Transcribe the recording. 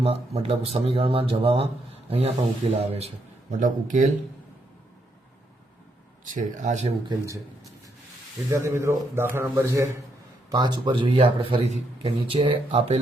મતલબ સમીકરણમાં જવાબમાં અહીંયા પણ ઉકેલ આવે છે, મતલબ ઉકેલ છે. આ છે ઉકેલ છે. વિદ્યાર્થી મિત્રો, દાખલા નંબર છે 5 ઉપર જોઈએ આપણે ફરીથી કે નીચે આપેલ.